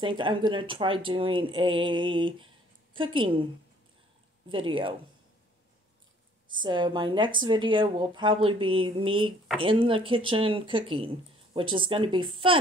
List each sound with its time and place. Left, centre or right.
0.0 s a woman's voice: centre
4.5 s speech: right
6.5 s speech: centre